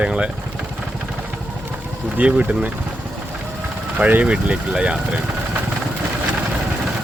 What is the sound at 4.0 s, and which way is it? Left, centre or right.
Speech, right.